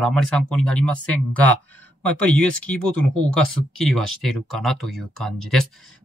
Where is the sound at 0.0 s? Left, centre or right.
Centre.